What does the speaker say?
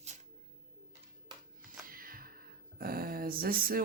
ЗСУ.